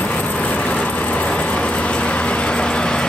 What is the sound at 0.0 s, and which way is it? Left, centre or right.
Vehicle, centre.